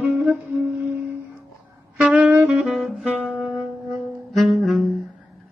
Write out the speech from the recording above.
(no speech)